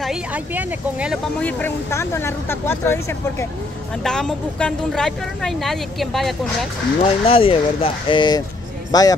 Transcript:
Ahí viene, con él vamos a ir preguntando en la ruta 4, dicen, porque andábamos buscando un ray, pero no hay nadie quien vaya con ray. No hay nadie, ¿verdad? Vaya.